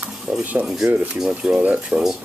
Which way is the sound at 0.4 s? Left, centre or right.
Right.